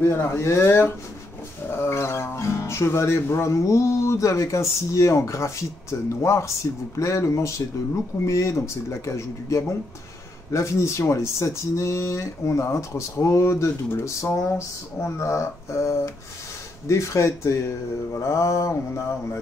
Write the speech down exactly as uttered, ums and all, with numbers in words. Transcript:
À l'arrière, euh, chevalet Brownwood avec un sillet en graphite noir, s'il vous plaît. Le manche, c'est de l'okoumé, donc c'est de l'acajou du Gabon. La finition, elle est satinée. On a un truss rod, double sens. On a euh, des frettes, et, euh, voilà. On a, on a.